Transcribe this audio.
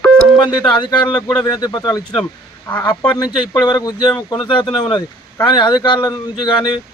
సంబంధిత అధికారులకు కూడా వినతి పత్రాలు ఇచ్చినాం. అప్పటి నుంచి ఇప్పటి వరకు ఉద్యమం కొనసాగుతూనే ఉన్నది. కానీ అధికారుల నుంచి కానీ